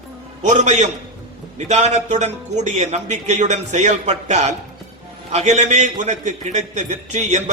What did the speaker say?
பொறுமையும் நிதானத்துடன் கூடிய நம்பிக்கையுடன் செயல்பட்டால் அகிலமே உனக்கு கிடைத்த வெற்றி.